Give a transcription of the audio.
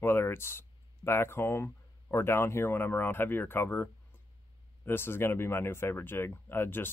Whether it's back home or down here when I'm around heavier cover, this is going to be my new favorite jig.